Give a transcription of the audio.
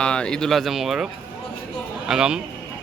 ঈদুল আজহা মোবারক আগাম।